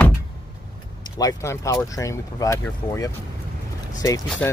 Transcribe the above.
Lifetime powertrain we provide here for you. Safety